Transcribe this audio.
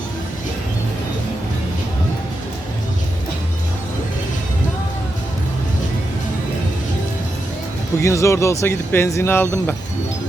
Bugün zor da olsa gidip benzini aldım ben.